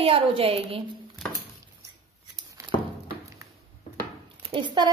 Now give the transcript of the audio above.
तैयार हो जाएगी। इस तरह।